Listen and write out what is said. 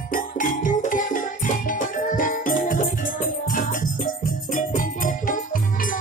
Bujang.